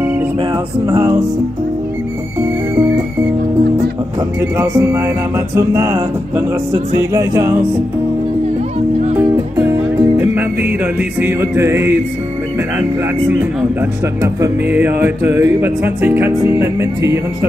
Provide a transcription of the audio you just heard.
Nicht mehr aus dem Haus. Und kommt hier draußen einer mal zu nah, dann rastet sie gleich aus. Immer wieder ließ sie Ute Hates mit Männern platzen und anstatt einer Familie heute über 20 Katzen, denn mit Tieren statt.